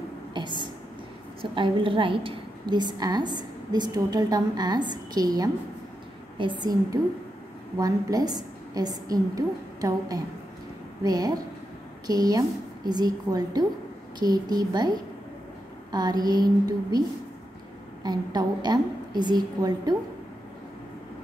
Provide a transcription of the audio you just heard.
S. So I will write this as this total term as Km S into 1 plus S into tau m, where Km is equal to KT by RA into B and tau m is equal to